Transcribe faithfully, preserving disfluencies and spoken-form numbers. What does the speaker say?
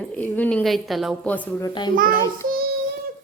Evening ಆಯ್ತಲ್ಲ, ಉಪವಾಸ ಬಿಡೋ ಟೈಮ್ ಕೂಡ ಆಯ್ತು.